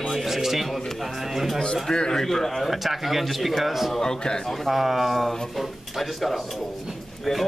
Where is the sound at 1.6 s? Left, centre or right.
Left.